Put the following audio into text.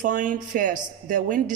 Find first the wind.